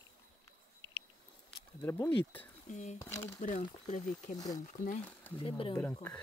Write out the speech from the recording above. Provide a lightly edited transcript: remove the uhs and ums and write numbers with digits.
Pedra bonita. É, é o branco, pra ver que é branco, né? Ali, é branco. Branca.